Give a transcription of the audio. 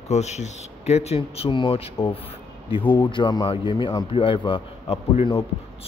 Because she's getting too much of the whole drama Yemi and Blue Aiva are pulling up.